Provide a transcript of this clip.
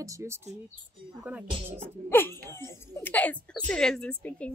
Get used to it. I'm gonna get used to it. Guys, seriously speaking.